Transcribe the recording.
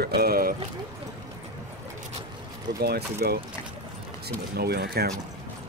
We're going to go. She must know we on camera.